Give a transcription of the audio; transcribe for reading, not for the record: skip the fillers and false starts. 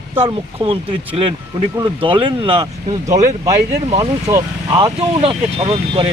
তার মুখ্যমন্ত্রী ছিলেন, উনি কোনো দলের না, কিন্তু দলের বাইরের মানুষও আজও ওনাকে স্মরণ করে।